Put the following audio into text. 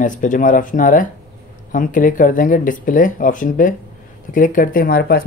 Image पे जो हमारा ऑप्शन आ रहा है, हम क्लिक कर देंगे डिस्प्ले ऑप्शन पे। तो क्लिक करते ही हमारे पास।